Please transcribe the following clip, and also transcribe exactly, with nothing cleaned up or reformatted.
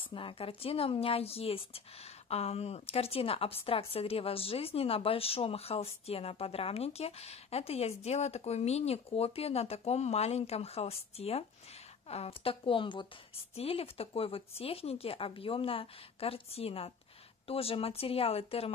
Картина у меня есть. Картина «Абстракция древа жизни» на большом холсте на подрамнике. Это я сделала такую мини-копию на таком маленьком холсте. В таком вот стиле, в такой вот технике объемная картина. Тоже материалы термо.